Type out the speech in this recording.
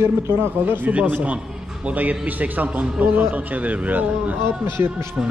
20 tona kadar su basar. 120 ton. O da 70-80 ton, 90 ton çevirir herhalde. O 60-70 ton.